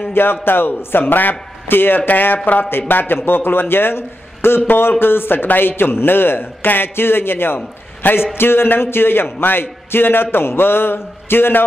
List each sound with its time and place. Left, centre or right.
0.1 s a man's voice: left